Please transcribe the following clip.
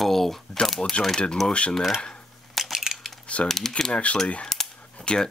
Full double jointed motion there. So you can actually get